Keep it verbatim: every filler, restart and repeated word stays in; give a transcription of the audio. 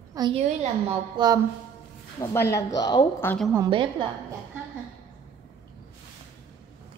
Ở dưới là một um, một bên là gỗ, còn trong phòng bếp là gạch hết ha.